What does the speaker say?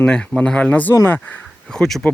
Мангальна зона. Хочу.